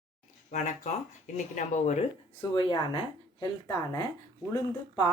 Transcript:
வணக்கம். இன்றைக்கி நம்ம ஒரு சுவையான ஹெல்த்தான உளுந்து.